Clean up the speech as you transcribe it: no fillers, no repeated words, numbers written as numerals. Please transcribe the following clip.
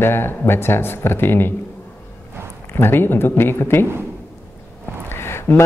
Baca seperti ini. Mari untuk diikuti.